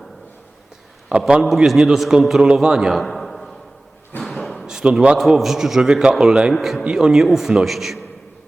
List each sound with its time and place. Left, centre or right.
1.1 s a man's voice: centre
1.5 s a man's voice: centre
3.0 s a sound: centre
4.6 s a man's voice: centre
6.8 s a man's voice: centre